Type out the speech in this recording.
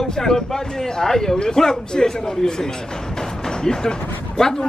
Bane, aye, uyo. Kula kumshesha, kula kumshesha. Itu. Kwatu.